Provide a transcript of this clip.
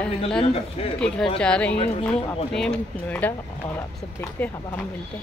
नंद के घर जा रही हूँ अपने नोएडा, और आप सब देखते हैं, अब हम मिलते हैं।